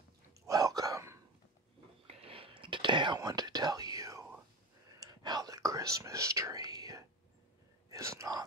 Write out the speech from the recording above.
Welcome. Today I want to tell you how the Christmas tree is not.